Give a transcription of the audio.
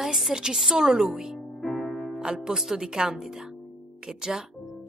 Esserci solo lui, al posto di Candida, che già.